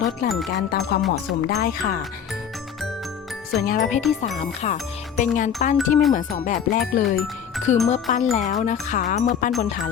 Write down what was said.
ลดหลั่นกันตามความเหมาะสมได้ค่ะ ส่วนงานประเภทที่ 3 ค่ะ เป็นงานปั้นที่ไม่เหมือน 2 แบบแรกเลย คือเมื่อปั้นแล้วนะคะ เมื่อปั้นบนฐาน